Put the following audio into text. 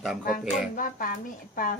ตามเขาแปล บางคนว่าปลาเมปลา